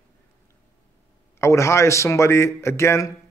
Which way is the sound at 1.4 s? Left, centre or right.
Left.